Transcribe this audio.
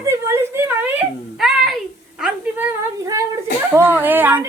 তুই বলিস নি মামি, এই আংটি পরে মামা বিছানায় পড়েছিল। ও এই।